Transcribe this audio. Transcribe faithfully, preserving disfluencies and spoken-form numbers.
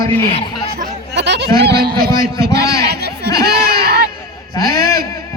मारलेली आहे. सरपंच चपाय चपाय साहेब.